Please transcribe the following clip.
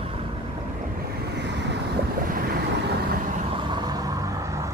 (no speech)